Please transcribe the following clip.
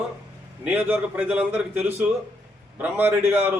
నియోజకవర్గ ప్రజలందరికీ తెలుసు, బ్రహ్మారెడ్డి గారు.